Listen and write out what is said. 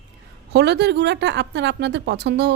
হলুদের গুঁড়াটা আপনারা আপনাদের পছন্দ